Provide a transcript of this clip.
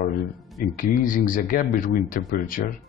Increasing the gap between temperature.